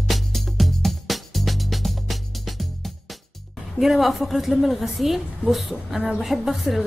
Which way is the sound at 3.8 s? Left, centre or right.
Centre.